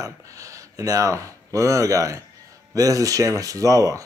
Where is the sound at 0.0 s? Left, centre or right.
Right.